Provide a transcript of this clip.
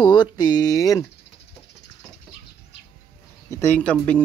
Putin. Ito yung kambing.